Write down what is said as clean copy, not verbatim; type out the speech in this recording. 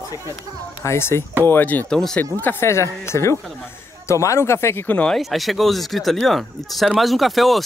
Ah, esse aí. Ô, Edinho, estão no segundo café já. Você viu? Tomaram um café aqui com nós. Aí chegou os inscritos ali, ó. E trouxeram mais um café. Ô,